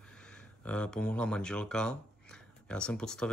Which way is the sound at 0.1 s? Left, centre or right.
Centre.